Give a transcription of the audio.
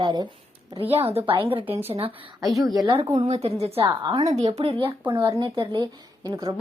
ரியா வந்து பயங்கர டென்ஷனா, ஐயோ எல்லாருக்கும் உண்மை தெரிஞ்சிச்சா, ஆனந்த் எப்படி ரியாக்ட் பண்ணுவாருன்னே தெரியல, எனக்கு ரொம்ப.